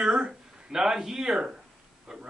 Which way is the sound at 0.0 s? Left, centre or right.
Right.